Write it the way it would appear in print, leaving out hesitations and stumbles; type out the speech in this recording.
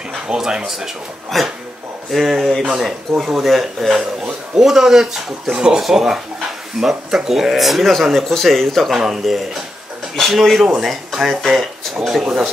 ございますでしょうか。はい、今ね好評で、オーダーで作ってるんですが、またごっつ皆さんね個性豊かなんで石の色をね変えて作ってください。